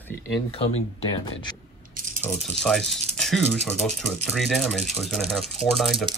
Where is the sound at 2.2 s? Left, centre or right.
Centre.